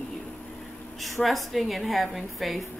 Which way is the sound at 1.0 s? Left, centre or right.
Centre.